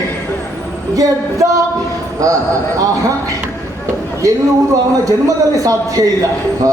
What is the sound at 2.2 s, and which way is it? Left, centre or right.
Speech, right.